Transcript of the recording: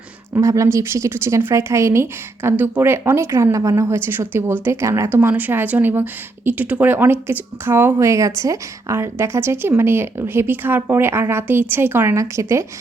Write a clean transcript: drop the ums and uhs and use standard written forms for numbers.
ভাবলাম যে ইপসিকে একটু চিকেন ফ্রাই খাইয়ে নিই, কারণ দুপুরে অনেক রান্না বান্না হয়েছে সত্যি বলতে, কারণ এত মানুষের আয়োজন এবং একটু একটু করে অনেক কিছু খাওয়াও হয়ে গেছে। আর দেখা যায় কি মানে হেভি খাওয়ার পরে আর রাতে ইচ্ছাই করে না খেতে।